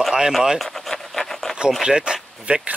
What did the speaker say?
Einmal komplett weg.